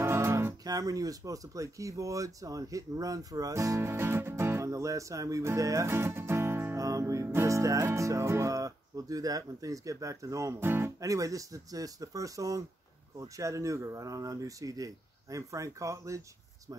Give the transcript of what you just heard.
Cameron, you were supposed to play keyboards on Hit and Run for us on the last time we were there. We missed that, so we'll do that when things get back to normal. Anyway, this is the first song called Chattanooga, right on our new CD. I am Frank Cartlidge. It's my